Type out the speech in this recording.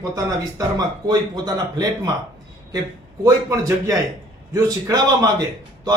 પોતાના વિસ્તારમાં કોઈ પોતાના ફ્લેટમાં કે કોઈ પણ જગ્યાએ જો શીખડાવવા માગે તો.